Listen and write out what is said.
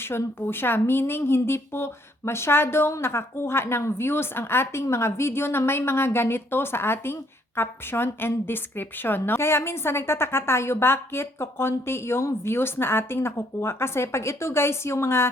Po siya. Meaning, hindi po masyadong nakakuha ng views ang ating mga video na may mga ganito sa ating caption and description, no? Kaya minsan nagtataka tayo bakit kokonti yung views na ating nakukuha. Kasi pag ito guys yung mga